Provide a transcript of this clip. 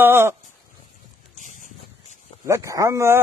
لك حمد.